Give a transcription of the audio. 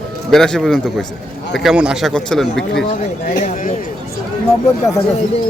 82 পর্যন্ত কইছে। তা কেমন আশা করছিলেন বিক্রির? 90 কাছাকাছি।